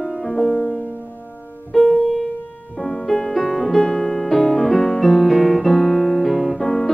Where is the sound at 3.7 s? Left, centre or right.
Centre.